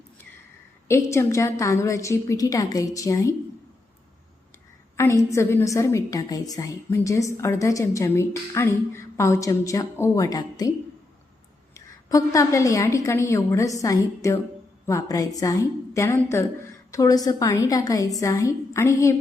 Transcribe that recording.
1 चमचा तांदूळाची पिठी टाकायची आहे आणि चवीनुसार मीठ टाकायचं आहे. म्हणजेच अर्धा चमचा मीठ आणि पाव चमचा ओवा टाकते. फक्त आपल्याला या ठिकाणी एवढंच साहित्य वापरायचं आहे. त्यानंतर थोडंसं पाणी टाकायचं आहे आणि हे.